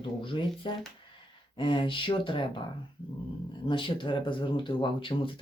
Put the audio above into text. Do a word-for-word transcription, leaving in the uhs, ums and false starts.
Продовжується. Е, Що треба, м, на що треба звернути увагу, чому це